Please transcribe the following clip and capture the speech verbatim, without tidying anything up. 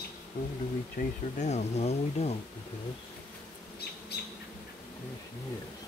So do we chase her down? No, we don't, because there she is.